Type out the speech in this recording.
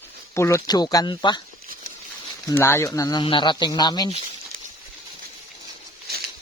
Pulutsukan pa. Ang layo na nang narating namin.